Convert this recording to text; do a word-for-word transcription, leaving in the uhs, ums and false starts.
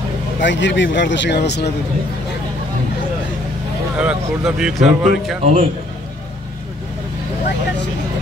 Ben girmeyeyim kardeşin arasına dedim. Evet, burada büyükler var iken. Alık.